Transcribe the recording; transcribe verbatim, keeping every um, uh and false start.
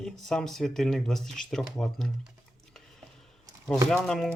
І сам світильник двадцятичотирьох ватний. Розглянемо.